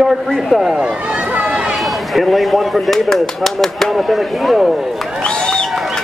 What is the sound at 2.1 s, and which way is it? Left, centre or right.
Speech, centre.